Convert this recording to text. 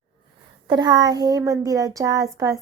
तर हा आहे मंदिराच्या आसपास.